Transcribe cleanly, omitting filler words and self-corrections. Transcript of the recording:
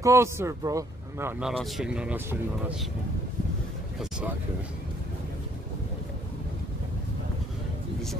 Closer, bro. No, not on stream, not on stream, not on stream. That's okay. This